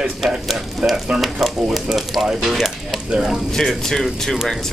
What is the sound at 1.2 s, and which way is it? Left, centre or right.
Speech, centre.